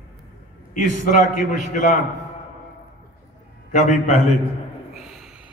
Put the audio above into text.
इस तरह की मुश्किलात कभी पहले थी।